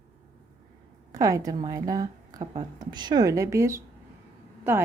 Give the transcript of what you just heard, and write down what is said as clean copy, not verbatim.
Kaydırmayla kapattım. Şöyle bir daire.